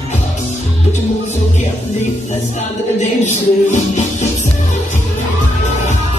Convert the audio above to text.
But you move so carefully, let's start living dangerously.